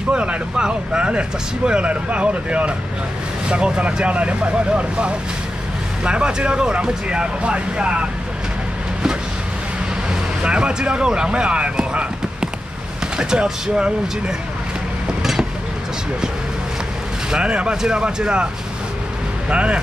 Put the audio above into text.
尾来200块，来呢，14尾来200块就对啦。15、16只来200块就200块。来吧，这个阁有人欲食，无拍伊啊。来吧，这个阁有人欲爱无哈？哎，最后一箱啊，用真的，14个。来呢，肉这个，肉这个，来呢。